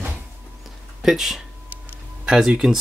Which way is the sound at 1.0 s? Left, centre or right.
Centre.